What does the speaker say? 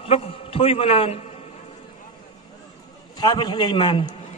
Luk toý bilen tabrikleýmen.